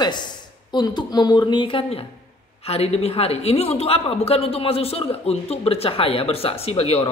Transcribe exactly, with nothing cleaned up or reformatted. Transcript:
Untuk memurnikannya hari demi hari. Ini untuk apa? Bukan untuk masuk surga, untuk bercahaya, bersaksi bagi orang.